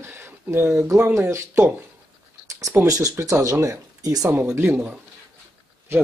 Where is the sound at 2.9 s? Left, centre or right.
Right.